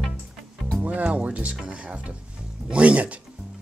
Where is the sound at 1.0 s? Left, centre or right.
Right.